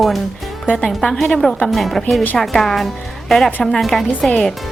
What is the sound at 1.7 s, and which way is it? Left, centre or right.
Speech, centre.